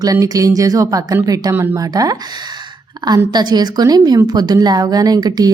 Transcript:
అన్నీ క్లీన్ చేసి ఓ పక్కన పెట్టామన్నమాట. అంతా చేసుకొని మేము పొద్దున్న లేవగానే ఇంకా టీ.